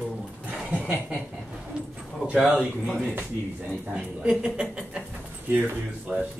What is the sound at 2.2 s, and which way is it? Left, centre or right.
Speech, centre.